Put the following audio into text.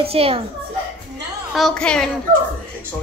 Too. Oh, Karen.